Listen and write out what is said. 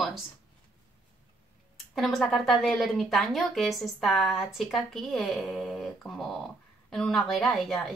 Tenemos la carta del ermitaño, que es esta chica aquí, como en una hoguera, ella.